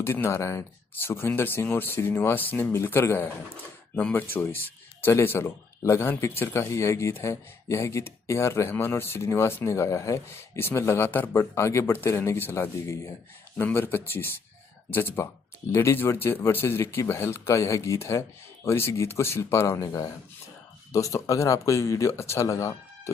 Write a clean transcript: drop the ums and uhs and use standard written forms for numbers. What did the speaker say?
उदित नारायण, सुखविंदर सिंह और श्रीनिवास ने मिलकर गाया है। नंबर 24, चले चलो, लगान पिक्चर का ही यह गीत है। यह गीत AR Rahman और श्रीनिवास ने गाया है। इसमें लगातार आगे बढ़ते रहने की सलाह दी गई है। नंबर 25, जज्बा, लेडीज वर्सेज रिक्की बहल का यह गीत है और इस गीत को शिल्पा राव ने गाया है। दोस्तों, अगर आपको ये वीडियो अच्छा लगा तो।